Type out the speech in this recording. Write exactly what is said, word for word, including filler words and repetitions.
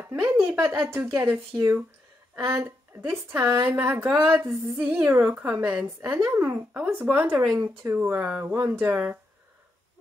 Many, but I do get a few. And this time I got zero comments, and I'm, I was wondering to uh, wonder